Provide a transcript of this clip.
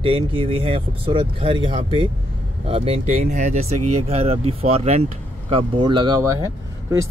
Maintain की हुई है। खूबसूरत घर यहाँ पे मेंटेन है, जैसे कि ये घर अभी फॉर रेंट का बोर्ड लगा हुआ है। तो इस